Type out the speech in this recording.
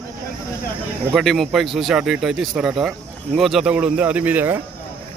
1.30కి చూసి అటు ఇటు అయితే ఇస్తారట. ఇంకో జత కూడా ఉంది, అది మీదే.